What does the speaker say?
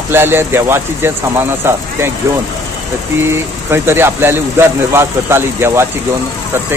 आपल्याले देवाची जें सामान आसा तें घेवन ती खंय तरी आपल्याले उदरनिर्वाह करताली देवाची घेवन प्रत्येक.